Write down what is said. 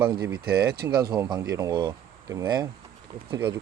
방지 밑에 층간소음 방지 이런 거 때문에 아주.